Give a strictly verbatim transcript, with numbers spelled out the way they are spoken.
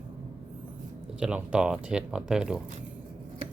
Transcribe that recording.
จะลองต่อ test มอเตอร์ดู